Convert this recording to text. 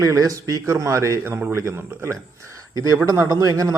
സ്പീക്കർമാരെ നമ്മൾ വിളിക്കുന്നുണ്ട് അല്ലേ? ഇത് എവിടെ നടന്നു, എങ്ങനെ?